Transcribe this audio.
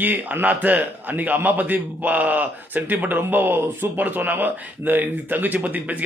அண்ணாத்த அன்னைக்கு அம்மா பற்றி சென்டிமெண்ட் ரொம்ப சூப்பர் சொன்னாங்க. இந்த தங்கச்சி பற்றி பேசி.